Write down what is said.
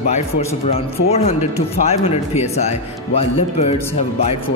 Bite force of around 400 to 500 psi, while leopards have a bite force